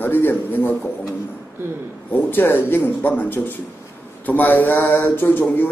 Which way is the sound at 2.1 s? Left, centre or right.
Left.